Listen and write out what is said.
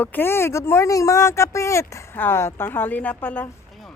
Okay, good morning mga kapit. Ah, tanghali na pala.